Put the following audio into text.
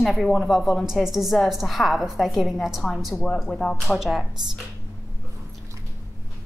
And every one of our volunteers deserves to have if they're giving their time to work with our projects.